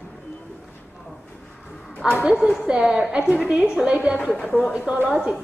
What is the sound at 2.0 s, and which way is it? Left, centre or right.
A woman's voice, centre.